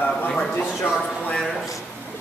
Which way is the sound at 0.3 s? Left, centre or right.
Centre.